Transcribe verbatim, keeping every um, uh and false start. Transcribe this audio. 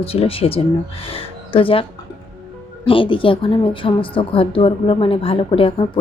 ছিল সেজন্য। তো যাক, এদিকে এখন আমি সমস্ত ঘর দুয়ারগুলো মানে ভালো করে এখন।